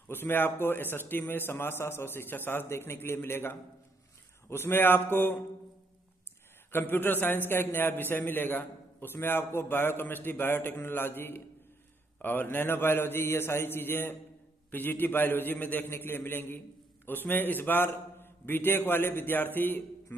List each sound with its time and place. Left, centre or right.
0.1 s a man's voice: left
6.7 s a man's voice: left